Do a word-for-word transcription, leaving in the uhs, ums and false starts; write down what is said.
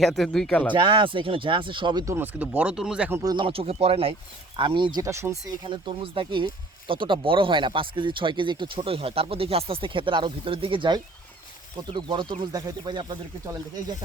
খেতে দুই কালার। যা আছে এখানে যা আছে সবই তরমুজ, কিন্তু বড় তরমুজ এখন পর্যন্ত আমার চোখে পড়ে নাই। আমি যেটা শুনছি এখানে তরমুজ নাকি ততটা বড় হয় না, পাঁচ কেজি ছয় কেজি একটু ছোটই হয়। তারপর দেখি আস্তে আস্তে ক্ষেতের আরো ভিতরের দিকে যাই, কতটুকু বড় তরমুজ দেখাইতে পারি আপনাদেরকে। চলেন দেখি। এই যে একটা।